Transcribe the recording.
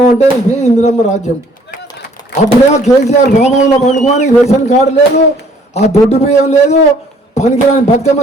అంటే ఇదే ఇందిరమ్మ రాజ్యం. అప్పుడేమో కేసీఆర్ ఫామ్ హౌస్లో పండుకొని రేషన్ కార్డు లేదు, ఆ దొడ్డు బియ్యం లేదు, పనికిరాని బతుకమ్మ.